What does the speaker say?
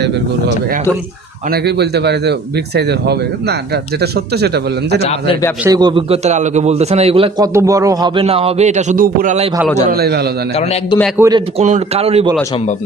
টাইপের গরু হবে। এখন অনেকেই বলতে পারে যে বিগ সাইজের হবে না, যেটা সত্য সেটা বললাম, যেটা আচ্ছা, আপনার ব্যবসায়িক অভিজ্ঞতার আলোকে বলতেছেন এগুলা কত বড় হবে না হবে এটা শুধু উপরওয়ালাই ভালো জানে, উপরওয়ালাই ভালো জানে। কারণ একদম অ্যাকুরেট কোনো কারোরই বলা সম্ভব।